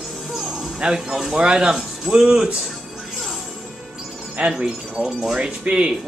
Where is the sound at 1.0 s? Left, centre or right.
Centre.